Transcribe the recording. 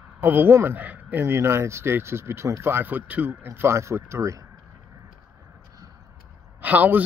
Of a woman in the United States is between 5'2" and 5'3". How is